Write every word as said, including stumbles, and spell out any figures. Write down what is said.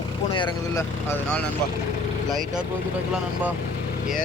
உப்புன்னு இறங்குது இல்லை, அதனால நண்பா லைட்டாக தூக்கி வைக்கலாம் நண்பா.